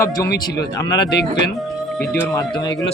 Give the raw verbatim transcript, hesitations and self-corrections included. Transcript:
সব জমি ছিল, আপনারা দেখবেন ভিডিওর মাধ্যমে এগুলো।